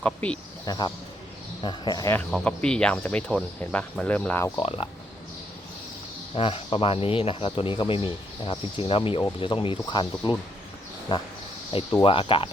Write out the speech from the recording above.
ก๊อปปี้นะครับ นะของก๊อปปี้ยางมันจะไม่ทนเห็นปะมันเริ่มร้าวก่อนละ ประมาณนี้นะแล้วตัวนี้ก็ไม่มีนะครับ จริงๆแล้วมีโอมันจะต้องมีทุกคันทุกรุ่น นะไอตัวอากาศ